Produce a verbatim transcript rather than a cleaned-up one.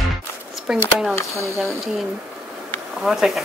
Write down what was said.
Spring Finals twenty seventeen. I want to take a